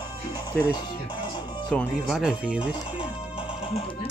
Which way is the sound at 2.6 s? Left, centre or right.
Centre.